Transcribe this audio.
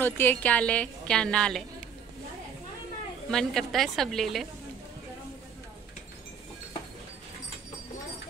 होती है क्या ले क्या ना ले, मन करता है सब ले ले।